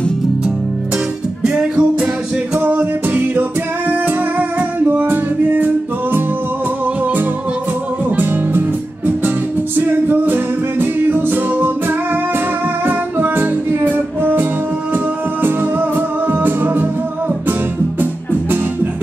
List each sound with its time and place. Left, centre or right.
1.5 s music: right
2.5 s music: right
8.2 s music: right
12.8 s music: right
16.3 s music: right